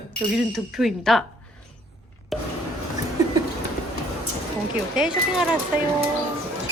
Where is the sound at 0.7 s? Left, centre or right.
Centre.